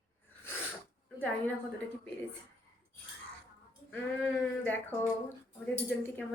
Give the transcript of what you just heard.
জানি না কতটা কি পেরেছি। দেখো আমাদের দুজনকে কেমন।